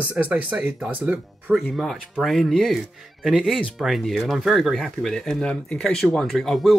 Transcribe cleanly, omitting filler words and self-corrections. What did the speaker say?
As they say, it does look pretty much brand new, and it is brand new, and I'm very, very happy with it. And in case you're wondering, I will